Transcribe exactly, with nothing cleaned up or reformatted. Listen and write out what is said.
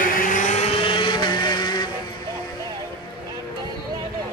(no speech)